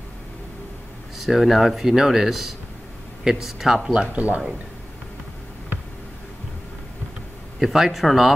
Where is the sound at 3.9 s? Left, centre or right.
Right.